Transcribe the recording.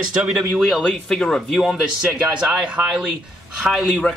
This WWE Elite figure review on this set, guys. I highly, highly